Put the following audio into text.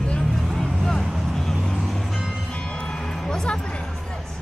What's happening?